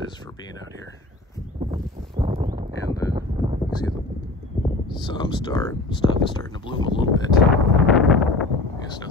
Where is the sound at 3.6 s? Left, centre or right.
Centre.